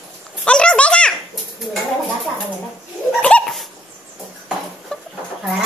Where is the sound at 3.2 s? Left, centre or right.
Centre.